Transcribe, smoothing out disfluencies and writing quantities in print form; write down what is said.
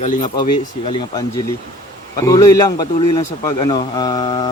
Kalingap Awi, si Kalingap Angeli. Patuloy lang sa pag ano,